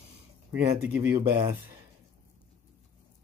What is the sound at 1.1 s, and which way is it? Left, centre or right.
Speech, centre.